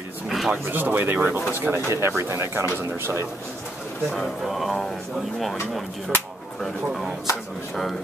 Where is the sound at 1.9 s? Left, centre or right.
Right.